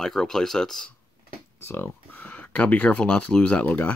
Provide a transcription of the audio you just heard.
Micro playsets. So, gotta be careful not to lose that little guy.